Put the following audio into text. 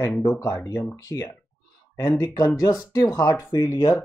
endocardium here. And the congestive heart failure